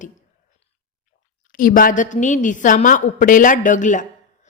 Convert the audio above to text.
ઇબાદતની દિશામાં ઉપડેલા ડગલા.